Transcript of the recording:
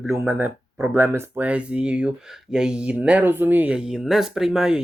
У мене проблеми з поезією, я її не розумію, я її не сприймаю.